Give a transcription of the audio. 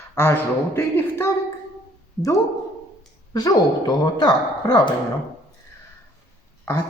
А жовтий ліхтарик до жовтого. Так, правильно. А